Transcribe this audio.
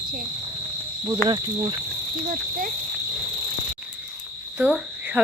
বুধরাট মোড়। কি করতে? তো।